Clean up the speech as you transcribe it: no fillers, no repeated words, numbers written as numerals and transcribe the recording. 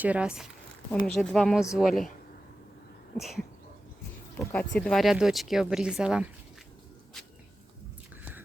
Ще раз, вон вже два мозолі. Поки ці два рядочки обрізала.